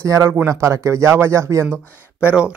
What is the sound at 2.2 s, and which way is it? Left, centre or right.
Speech, centre.